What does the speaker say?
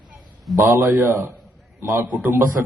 బాలయ్య మా కుటుంబ.